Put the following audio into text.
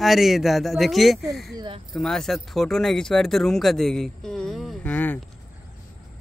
अरे दादा देखिए, तुम्हारे साथ फोटो नहीं खिंचवा रही तो रूम का देगी। हाँ।